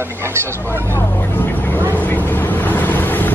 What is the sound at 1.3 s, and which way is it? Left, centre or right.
Vehicle, left.